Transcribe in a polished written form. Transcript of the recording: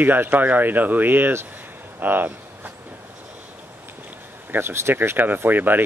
You guys probably already know who he is. I got some stickers coming for you, buddy.